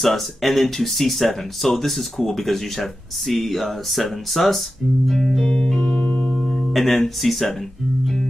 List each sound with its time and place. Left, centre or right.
0.0 s speech: centre
5.4 s music: left
5.9 s music: left
6.7 s speech: centre